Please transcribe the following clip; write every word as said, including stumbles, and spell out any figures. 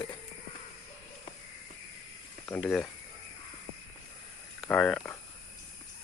കണ്ടില്ലേ കായ.